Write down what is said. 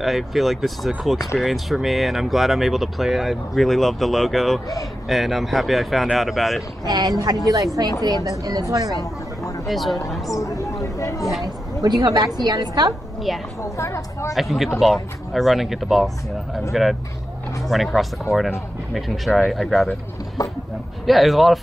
I feel like this is a cool experience for me, and I'm glad I'm able to play it. I really love the logo, and I'm happy I found out about it. And how did you like playing today in the tournament? It was really fun. Nice. Would you come back to Giannis Cup? Yeah. I can get the ball. I run and get the ball. You know, I'm good at running across the court and making sure I grab it. Yeah, it was a lot of fun.